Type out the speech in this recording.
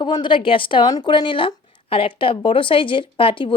বন্ধুরা, গ্যাসটা অন করে নিলাম আর একটা বড় সাইজের বাটি।